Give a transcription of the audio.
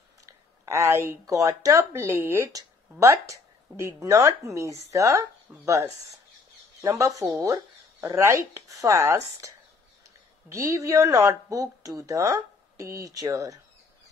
I got up late but did not miss the bus. Number 4. Write fast. Give your notebook to the teacher.